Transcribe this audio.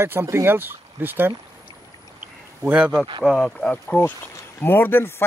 Something else this time. We have crossed more than